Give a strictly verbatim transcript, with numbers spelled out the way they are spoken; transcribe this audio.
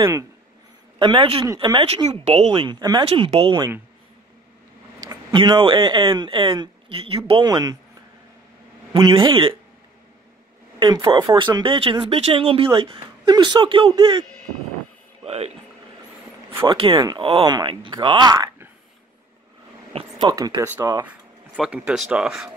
Imagine, imagine you bowling. Imagine bowling. You know, and, and, and you bowling when you hate it. And for, for some bitch, and this bitch ain't gonna be like, let me suck your dick. Like, fucking, oh my god. I'm fucking pissed off. I'm fucking pissed off.